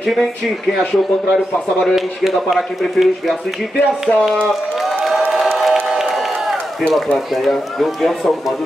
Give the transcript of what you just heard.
De mente, quem achou o contrário, faça barulho à esquerda para quem prefere os versos de Versa. Pela plateia, deu verso alguma.